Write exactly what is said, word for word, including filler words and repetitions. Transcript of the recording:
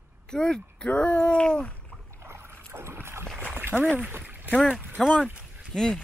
Good girl. Come here. Come here. Come on. Come here.